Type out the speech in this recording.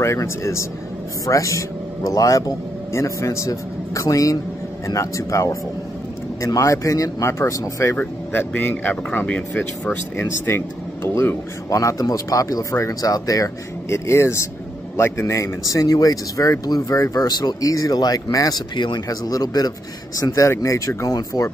Fragrance is fresh, reliable, inoffensive, clean, and not too powerful. In my opinion, my personal favorite, that being Abercrombie & Fitch First Instinct Blue. While not the most popular fragrance out there, it is, like the name insinuates, it's very blue, very versatile, easy to like, mass appealing, has a little bit of synthetic nature going for it.